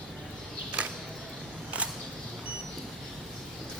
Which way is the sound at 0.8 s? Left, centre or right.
Right.